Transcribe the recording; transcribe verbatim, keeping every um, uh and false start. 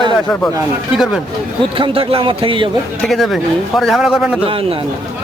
আসার পর কি করবেন? কুতখাম থাকলে আমার থেকে যাবে। থেকে যাবে, পরে ঝামেলা করবেন না তো? না না না।